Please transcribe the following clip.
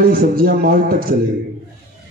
सब्जियां माल्ट तक चलेगी।